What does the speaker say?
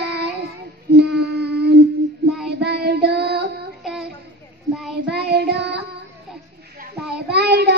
Nine. Bye bye doctor, bye bye doctor, bye bye.